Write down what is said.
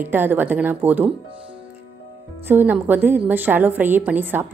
லைட்டாக அது வதங்கினா போதும். ஸோ நமக்கு வந்து இது மாதிரி ஷாலோ ஃப்ரையே பண்ணி சாப்பிடலாம்.